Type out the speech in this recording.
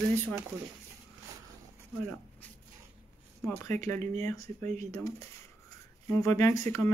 Donner sur un colo. Voilà. Bon, après, avec la lumière, c'est pas évident. On voit bien que c'est quand même.